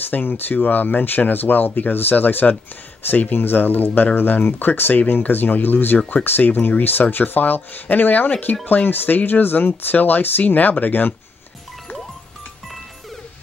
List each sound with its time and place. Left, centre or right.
0.1 s speech: left
3.3 s speech: left
5.9 s speech: left
6.2 s speech: left